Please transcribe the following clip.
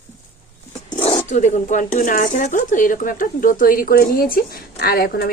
তো দেখুন কন্টিনিউ নাড়াচাড়া করে তো এরকম একটা ডো তৈরি করে নিয়েছি। আর এখন আমি